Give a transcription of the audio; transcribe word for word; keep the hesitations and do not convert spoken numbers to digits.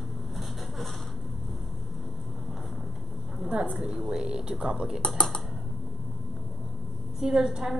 That's gonna be way too complicated. See, there's a time.